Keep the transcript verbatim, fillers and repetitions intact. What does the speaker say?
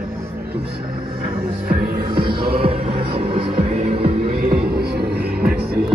I was playing with her, she was playing with me. Next thing.